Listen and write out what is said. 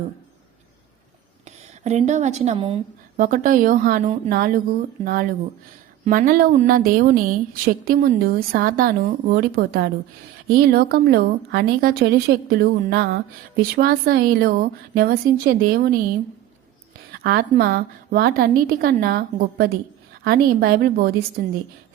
రెండో వచనము 1 యోహాను 4:4. మనలో ఉన్న దేవుని శక్తి ముందు సాతాను ఓడిపోతాడు. ఈ లోకంలో అనేక చెడు శక్తులు ఉన్న విశ్వాసిలో నివసించే దేవుని ఆత్మ వాటన్నిటికన్నా గొప్పది అని బైబిల్ బోధిస్తుంది.